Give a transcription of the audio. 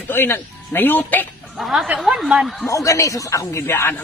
Ito ay nayutik. Ah, kay uwan man. Mao gani sus akong gibiyaan.